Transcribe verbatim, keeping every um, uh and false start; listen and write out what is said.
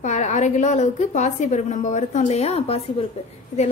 அரை கிலோ அளவுக்கு பாசி பருப்பு நம்ம வறுத்தோம் இல்லையா, பாசி பருப்பு இது.